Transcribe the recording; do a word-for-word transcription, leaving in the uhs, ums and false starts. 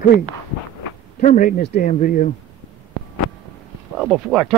Creek. Terminating this damn video. Well, before I